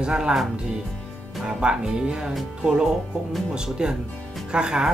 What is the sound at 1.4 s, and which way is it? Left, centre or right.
Speech, centre.